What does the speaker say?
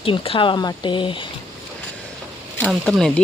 ખાવા માટે આમ તમને.